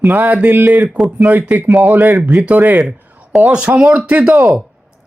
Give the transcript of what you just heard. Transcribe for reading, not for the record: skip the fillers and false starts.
নয়াদিল্লির কূটনৈতিক মহলের ভিতরের অসমর্থিত।